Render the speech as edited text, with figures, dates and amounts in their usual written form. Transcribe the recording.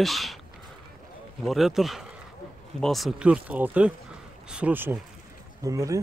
Вариатор, баасы 4,6, срочно номери.